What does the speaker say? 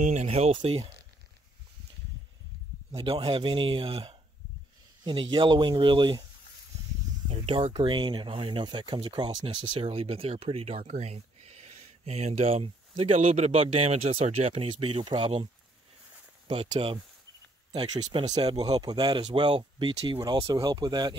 And healthy. They don't have any yellowing really. They're dark green, and I don't even know if that comes across necessarily, but they're pretty dark green. And they got a little bit of bug damage. That's our Japanese beetle problem. But actually, spinosad will help with that as well. BT would also help with that.